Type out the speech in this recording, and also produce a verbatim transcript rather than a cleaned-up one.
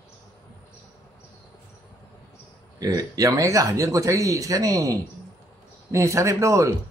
Eh, yang merah je kau cari sekarang ni. Ni Sarip Dul.